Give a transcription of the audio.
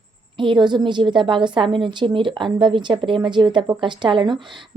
ఈరోజు మీ జీవిత భాగస్వామి నుంచి మీరు అనుభవించే ప్రేమ జీవితపు కష్టాలను.